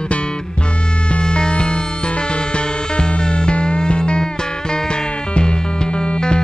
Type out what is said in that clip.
(no speech)